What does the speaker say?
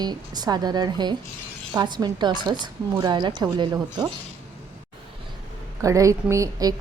साधारण हे 5 मिनटं असंच मुरायला ठेवलेलं होतं. कढईत मी एक